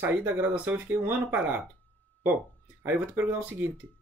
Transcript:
Saí da graduação e fiquei um ano parado. Bom, aí eu vou te perguntar o seguinte.